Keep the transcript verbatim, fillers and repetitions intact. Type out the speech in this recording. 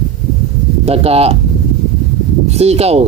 แต่ก็ สี่เก้า